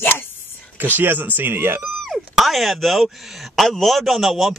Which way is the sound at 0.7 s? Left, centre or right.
Right.